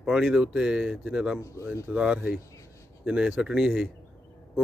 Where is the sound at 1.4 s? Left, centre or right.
Left.